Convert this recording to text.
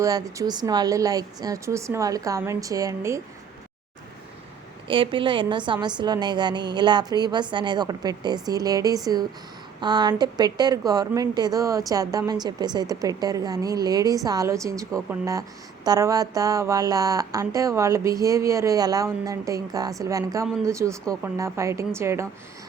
అది చూసిన వాళ్ళు లైక్, చూసిన వాళ్ళు కామెంట్ చేయండి. ఏపీలో ఎన్నో సమస్యలు ఉన్నాయి కానీ ఇలా ఫ్రీ బస్ అనేది ఒకటి పెట్టేసి లేడీస్ అంటే పెట్టారు, గవర్నమెంట్ ఏదో చేద్దామని చెప్పేసి అయితే పెట్టారు. కానీ లేడీస్ ఆలోచించుకోకుండా తర్వాత వాళ్ళ బిహేవియర్ ఎలా ఉందంటే ఇంకా అసలు వెనక ముందు చూసుకోకుండా ఫైటింగ్ చేయడం.